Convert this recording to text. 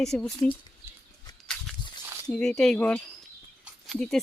এসে বসছি, এই যে এটাই ঘর দিতে।